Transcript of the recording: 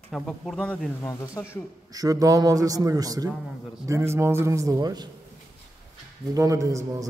Ya bak buradan da deniz manzarası var. Şu Şöyle dağ manzarasını da göstereyim. Dağ manzarası var. Deniz manzaramız da var. Buradan da deniz manzarası.